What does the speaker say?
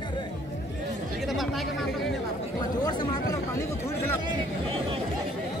जोर से मार पानी को छोड़ देना।